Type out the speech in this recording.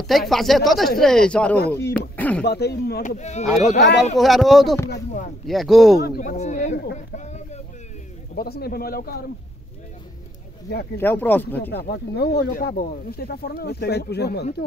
Tem que fazer todas três, Haroldo. Haroldo na bola, corre Haroldo. E é gol. Eu boto assim mesmo pra não olhar o cara, mano. Quem é o próximo aqui? Não olhou pra bola. Não tem pra fora não. Perde pro Germano.